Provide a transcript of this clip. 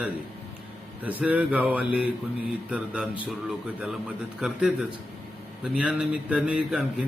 तसं गाववाले कोणी इतर दानशूर लोक त्याला मदत करतेतच, पण या निमित्ताने एक आणखी.